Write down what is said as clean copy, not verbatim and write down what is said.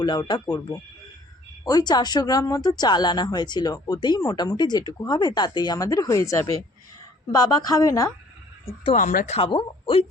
পোলাওটা করব। ওই 400 গ্রাম মতো চাল আনা হয়েছিল, ওতেই মোটামুটি যেটুকু হবে তাতেই আমাদের হয়ে যাবে। বাবা খাবে না, তো আমরা খাবো। ওই।